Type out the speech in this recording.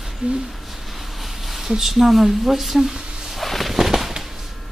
Толщина 0,8.